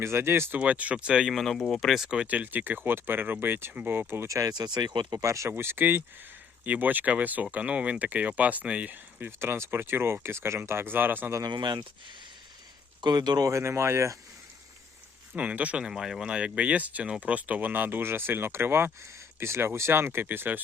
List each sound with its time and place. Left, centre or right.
0.0 s speech: right
0.6 s speech: right
1.3 s speech: centre
2.0 s speech: centre
2.2 s speech: right
4.3 s speech: right
4.8 s speech: right
5.2 s speech: right
5.5 s speech: right
8.9 s speech: right
13.1 s speech: right
13.6 s speech: right
15.4 s speech: right
15.8 s speech: centre; by 20.6 s right